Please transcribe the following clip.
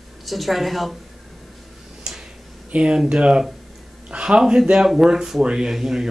To try to help. And how had that worked for you? You know, your